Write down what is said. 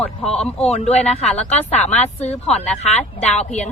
ดพร้อมโอนด้วยนะคะ แล้วก็สามารถซื้อผ่อนนะคะ ดาวน์เพียง